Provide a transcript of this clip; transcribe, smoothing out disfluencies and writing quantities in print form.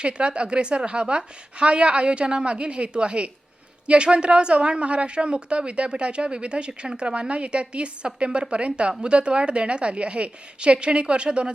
क्षेत्रात अग्रेसर राहावा हा या आयोजनामागील हेतू आहे. यशवंतराव चव्हाण महाराष्ट्र मुक्त विद्यापीठाच्या विविध शिक्षणक्रमांना येत्या 30 सप्टेंबरपर्यंत मुदतवाढ देण्यात आली आहे. शैक्षणिक वर्ष दोन.